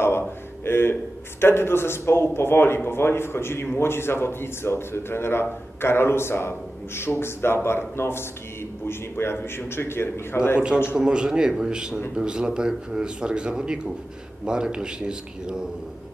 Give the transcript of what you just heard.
Wtedy do zespołu powoli, powoli wchodzili młodzi zawodnicy od trenera Karalusa, Szugzda, Bartnowski, później pojawił się Czykier, Michalewicz. Na początku może nie, bo jeszcze był zlepek starych zawodników. Marek Leśnicki, no.